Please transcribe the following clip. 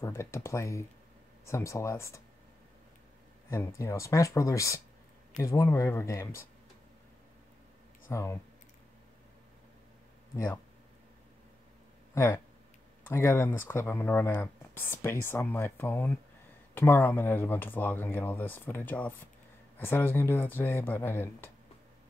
For a bit to play some Celeste. And, you know, Smash Brothers is one of my favorite games. So, yeah. Anyway, I gotta end this clip. I'm gonna run out of space on my phone. Tomorrow I'm gonna edit a bunch of vlogs and get all this footage off. I said I was gonna do that today, but I didn't.